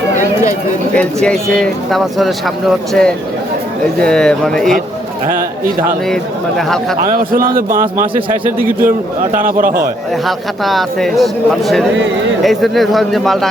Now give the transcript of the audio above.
এলচি আইছে, তারপর সামনে হচ্ছে এই যে মানে ঈদ। হ্যাঁ, ঈদ হাল। ঈদ মানে হালখাতা। আমি আবার শুনলাম যে মাসের শেষের দিকে একটু টানা পড়া হয়। হালখাতা আছে মানুষের, এই জন্য ধরেন যে মালটা।